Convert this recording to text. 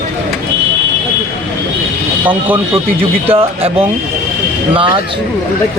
অঙ্কন প্রতিযোগিতা এবং নাচ।